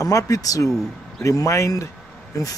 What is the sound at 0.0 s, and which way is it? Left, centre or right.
Speech, left.